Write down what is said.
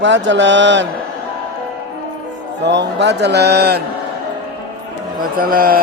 พระเจริญ ทรงพระเจริญ พระเจริญ